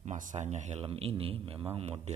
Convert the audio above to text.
Masanya helm ini memang model.